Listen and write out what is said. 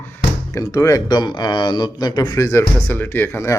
কিন্তু একদম নতুন একটা ফ্রিজের ফ্যাসিলিটি এখানে।